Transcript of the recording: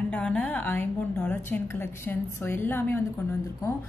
பிராண்டான ஐம்பொன் dollar chain collection, so எல்லாமே வந்து கொண்டு வந்திருக்கோம்.